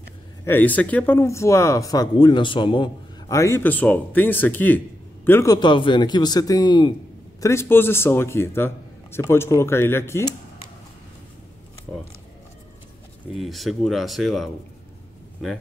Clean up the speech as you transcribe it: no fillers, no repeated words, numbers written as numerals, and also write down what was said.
É, isso aqui é para não voar fagulha na sua mão. Aí, pessoal, tem isso aqui. Pelo que eu tava vendo aqui, você tem três posições aqui, tá? Você pode colocar ele aqui, ó, e segurar, sei lá, né?